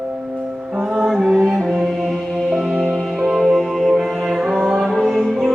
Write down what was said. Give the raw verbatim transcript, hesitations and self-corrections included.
하느님의 어린.